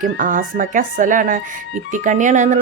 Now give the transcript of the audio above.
ആസ്മയ്ക്ക് അസലാണ്, ഇത്തിക്കണ്ണിയാണ്.